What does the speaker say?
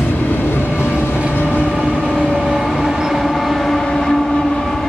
(no speech)